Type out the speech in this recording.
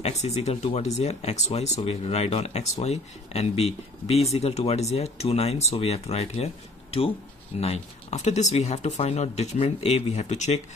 X is equal to what is here? XY. So we write down XY, and B. B is equal to what is here? 2 9. So we have to write here 2 9. After this we have to find out determinant A. We have to check.